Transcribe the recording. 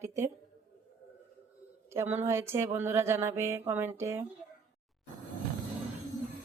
কেমন হয়েছে বন্ধুরা জানাবে কমেন্টে।